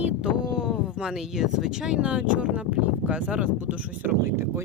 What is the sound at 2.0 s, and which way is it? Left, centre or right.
Speech, right.